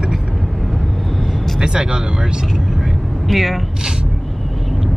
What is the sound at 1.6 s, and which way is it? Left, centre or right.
Speech, right.